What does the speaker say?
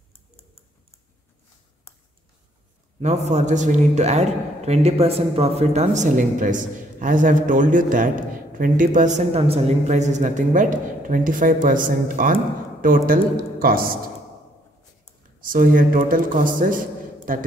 Now for this we need to add 20% profit on selling price. As I have told you that 20% on selling price is nothing but 25% on total cost. So here total cost is